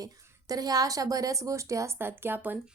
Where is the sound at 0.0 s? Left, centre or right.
Right.